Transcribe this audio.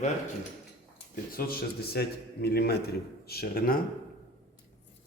Дверки 560 мм ширина.